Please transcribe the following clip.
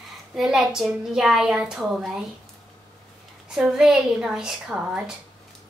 The legend Yaya Toure. It's a really nice card.